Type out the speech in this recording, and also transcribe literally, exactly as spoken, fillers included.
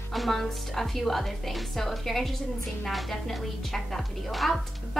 amongst a few other things. So if you're interested in seeing that, definitely check that video out.